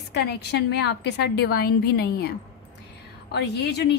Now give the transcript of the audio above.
Connection में आपके साथ डिवाइन भी नहीं है। और ये जो